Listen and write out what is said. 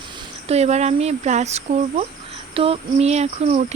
তো এবার আমি ব্রাশ করব। তো মেয়ে এখন ওঠে।